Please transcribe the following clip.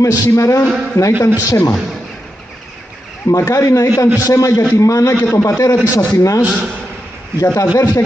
Σήμερα να ήταν ψέμα. Μακάρι να ήταν ψέμα για τη μάνα και τον πατέρα της Αθηνάς, για τα αδέρφια.